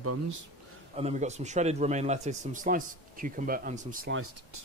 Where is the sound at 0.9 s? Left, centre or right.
Centre.